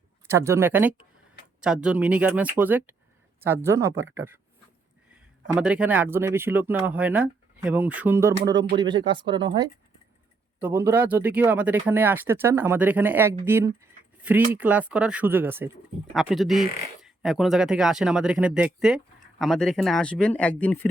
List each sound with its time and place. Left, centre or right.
0.3 s speech: centre
5.5 s speech: centre
10.6 s speech: centre